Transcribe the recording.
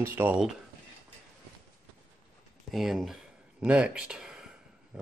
Installed. And next, I